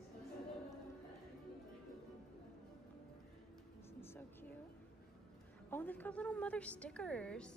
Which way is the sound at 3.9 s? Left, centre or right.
Centre.